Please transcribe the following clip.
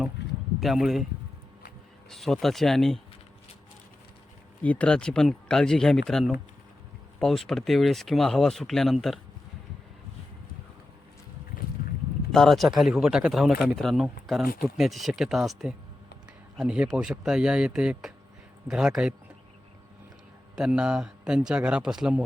त्यामुळे स्वतःची आणि इतराची पण काळजी घ्या मित्रांनो. पाऊस पडते वेळेस किंवा हवा सुटल्यानंतर ताराच्या खाली उभं टाकत राहू नका मित्रांनो, कारण तुटण्याची शक्यता असते. आणि हे पाहू शकता, या येथे एक ग्राहक आहेत, त्यांना त्यांच्या घरापासलं.